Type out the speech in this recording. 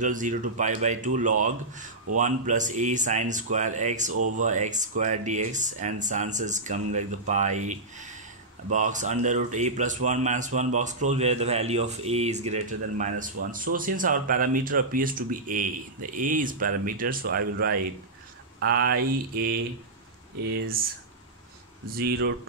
0 to pi by 2 log 1 plus a sine square x over x square dx, and the answer is coming like the pi box under root a plus 1 minus 1 box close, where the value of a is greater than minus 1. So since our parameter appears to be a, the a is parameter, so I will write IA is 0.